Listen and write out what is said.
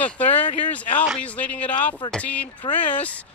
The third, here's Albies leading it off for Team Chris.